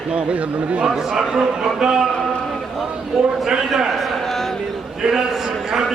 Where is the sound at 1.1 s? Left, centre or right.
Centre.